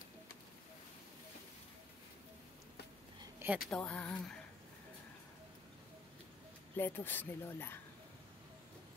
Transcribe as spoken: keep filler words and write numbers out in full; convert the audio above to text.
Ito ang lettuce ni Lola.